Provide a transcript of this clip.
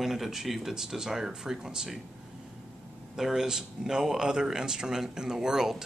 When it achieved its desired frequency. There is no other instrument in the world.